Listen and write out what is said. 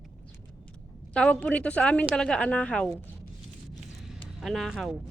Tawag po nito sa amin talaga anahaw. Anahaw.